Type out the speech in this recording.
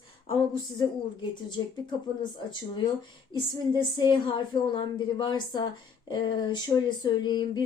Ama bu size uğur getirecek bir kapınız açılıyor. İsminde S harfi olan biri varsa şöyle söyleyeyim, bir